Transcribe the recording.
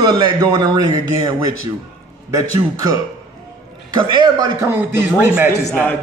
Let go in the ring again with you that you cook? Because everybody coming with these rematches now.